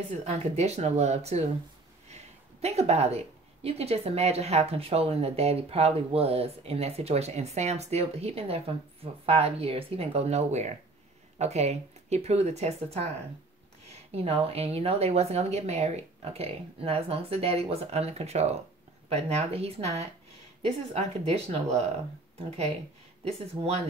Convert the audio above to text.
This is unconditional love, too. Think about it. You can just imagine how controlling the daddy probably was in that situation. And Sam still, he been there for 5 years. He didn't go nowhere. Okay. He proved the test of time. You know, and you know they wasn't going to get married. Okay. Not as long as the daddy wasn't under control. But now that he's not, this is unconditional love. Okay. This is one.